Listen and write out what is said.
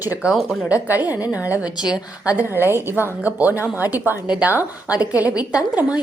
வச்சிருக்கோம் உன்னோட கல்யாண நாளை வச்சு. அதனால இவன் அங்க போனா மாட்டிப்பான்னு தான் அதை கிளவி தந்திரமா.